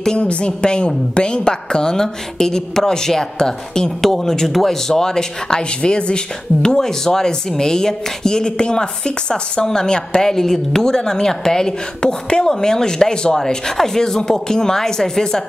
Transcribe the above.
Tem um desempenho bem bacana, ele projeta em torno de 2 horas, às vezes 2 horas e meia, e ele tem uma fixação na minha pele, ele dura na minha pele por pelo menos 10 horas, às vezes um pouquinho mais, às vezes até